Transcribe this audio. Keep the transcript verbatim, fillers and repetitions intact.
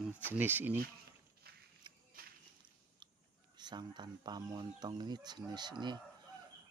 Jenis ini pisang tanpa montong ini jenis ini.